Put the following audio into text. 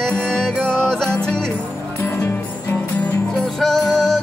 Niego za ty.